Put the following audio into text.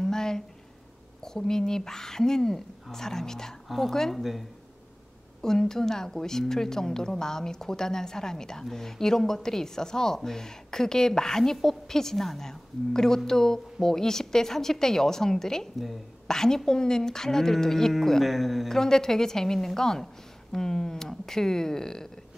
정말 고민이 많은 사람이다. 혹은 은둔하고 싶을 정도로 마음이 고단한 사람이다. 이런 것들이 있어서 그게 많이 뽑히지는 않아요. 그리고 또 뭐 20대, 30대 여성들이 많이 뽑는 칼라들도 있고요. 그런데 되게 재밌는 건 그